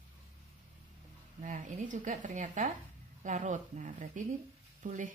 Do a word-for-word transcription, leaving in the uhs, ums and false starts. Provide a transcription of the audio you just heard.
Nah, ini juga ternyata larut. Nah, berarti ini boleh.